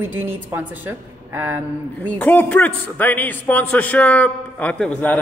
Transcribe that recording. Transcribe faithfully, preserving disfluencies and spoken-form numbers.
We do need sponsorship. Um, we Corporates, they need sponsorship. I hope that was loud.